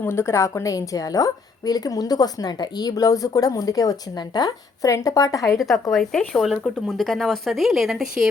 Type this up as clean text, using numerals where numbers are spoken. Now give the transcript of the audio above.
ముందుకు రాకుండా ఏం చేయాలో, వీళ్ళకి ముందుకు వస్తుందంట. ఈ బ్లౌజ్ కూడా ముందుకే వచ్చిందంట. Front part height తక్కువైతే షోల్డర్ కుట్టు ముందుకన్నా వస్తుంది, లేదంటే షేప్.